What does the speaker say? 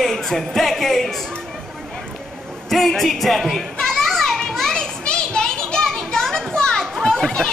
Decades and decades, Dainty Debbie. Hello, everyone. It's me, Dainty Debbie. Don't applaud. Throw.